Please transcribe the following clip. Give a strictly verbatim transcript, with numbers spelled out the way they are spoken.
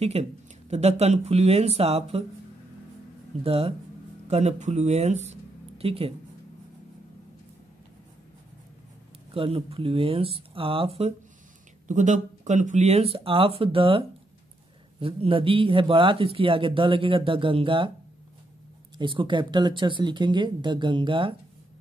ठीक है, तो the confluence of the confluence, ठीक है, कन्फ्लुएंस ऑफ, देखो the confluence of the नदी है बड़ा तो इसके आगे द लगेगा, the Ganga, इसको कैपिटल अक्षर से लिखेंगे, the Ganga.